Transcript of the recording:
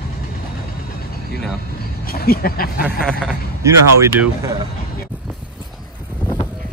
You know. You know how we do.